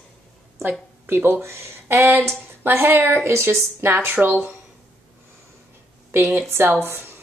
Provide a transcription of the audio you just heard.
Like people. And my hair is just natural, being itself.